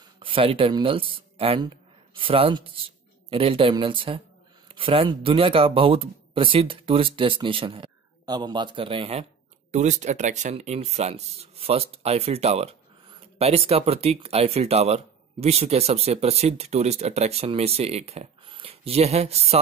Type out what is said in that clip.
Ferry terminals and France rail terminals है। France दुनिया का बहुत प्रसिद्ध टूरिस्ट डेस्टिनेशन है। अब हम बात कर रहे हैं tourist attraction in France. First, Eiffel Tower. Paris का प्रतीक एफिल टावर विश्व के सबसे प्रसिद्ध टूरिस्ट अट्रैक्शन में से एक है। यह